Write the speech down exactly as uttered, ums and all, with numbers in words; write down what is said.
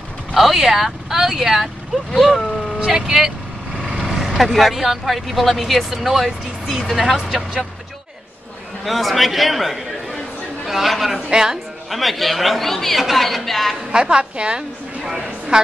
Oh yeah, oh yeah. Whoop, whoop. Check it. Party Have you ever on, party people, let me hear some noise. D C's in the house, jump, jump for joy. No, that's my camera. And? Hi, my camera. You'll be invited back. Hi, Popcan. How